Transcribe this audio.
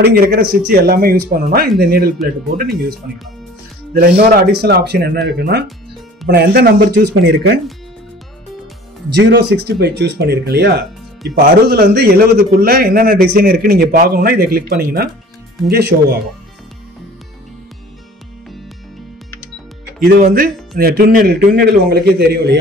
இங்கே இருக்கிற ஸ்டிச் எல்லாமே யூஸ் பண்ணணும்னா இந்த நீடில் பிளேட் போட்டு நீங்கள் யூஸ் பண்ணிக்கலாம். இதில் இன்னொரு அடிஷ்னல் ஆப்ஷன் என்ன இருக்குன்னா, இப்போ நான் எந்த நம்பர் சூஸ் பண்ணியிருக்கேன், 065 சூஸ் பண்ணியிருக்கேன் இல்லையா. இப்போ 60லேருந்து 70க்குள்ள என்னென்ன டிசைன் இருக்குன்னு நீங்கள் பார்க்கணும்னா இதை கிளிக் பண்ணீங்கன்னா இங்கே ஷோ ஆகும். இது வந்து இந்த ட்வின் நீடில் உங்களுக்கே தெரியும் இல்லையா.